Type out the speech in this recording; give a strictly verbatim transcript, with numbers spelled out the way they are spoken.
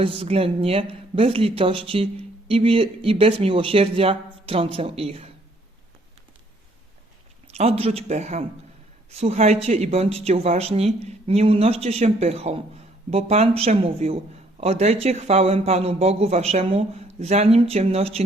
Bezwzględnie, bez litości i, i bez miłosierdzia wtrącę ich. Odrzuć pychę. Słuchajcie i bądźcie uważni, nie unoście się pychą, bo Pan przemówił. Oddajcie chwałę Panu Bogu waszemu, zanim ciemności.